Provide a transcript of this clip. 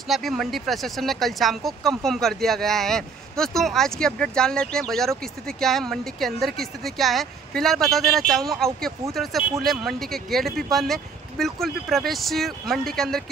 भी मंडी प्रशासन ने कल शाम को कंफर्म कर दिया गया है। दोस्तों आज की अपडेट जान लेते हैं, बाजारों की स्थिति क्या है, मंडी के अंदर की स्थिति क्या है। फिलहाल बता देना चाहूँगा, आओ के पूरी तरह से फुल है, मंडी के गेट भी बंद है, बिल्कुल भी प्रवेश मंडी के अंदर।